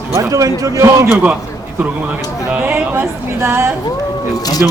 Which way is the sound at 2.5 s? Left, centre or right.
Right.